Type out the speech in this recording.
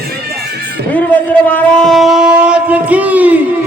Veerabhadra Maharaj की.